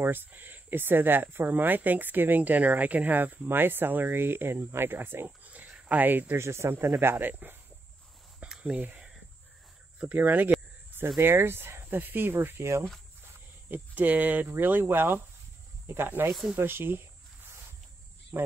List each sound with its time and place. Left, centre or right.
0.0 s speech: right
5.5 s a sound: right
6.3 s speech: right
8.4 s a sound: centre
8.7 s speech: right
10.1 s speech: right
13.2 s speech: right
16.3 s speech: centre
16.5 s speech: right
18.3 s speech: right